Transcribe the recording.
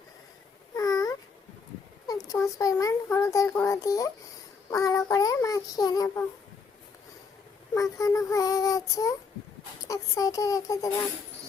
আর 1 চামচ পরিমাণ হলুদের গুঁড়ো দিয়ে ভালো করে মাখিয়ে নেব। মাখানো হয়ে গেছে, এক সাইডে রেখে দিলাম।